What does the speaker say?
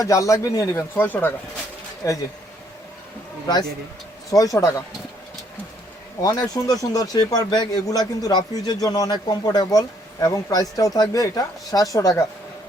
যার লাগবে নিয়ে নেবেন, 600 টাকা। এই যে প্রাইস 600 টাকা। অনেক সুন্দর সুন্দর শেপার ব্যাগ, এগুলা কিন্তু রাফ ইউজের জন্য অনেক কমফোর্টেবল এবং প্রাইসটাও থাকবে এটা 700 টাকা।